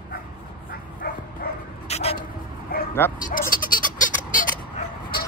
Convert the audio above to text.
Yep.